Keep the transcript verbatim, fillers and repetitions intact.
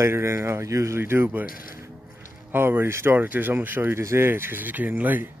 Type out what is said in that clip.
Later than I usually do, but I already started this. I'm gonna show you this edge because it's getting late.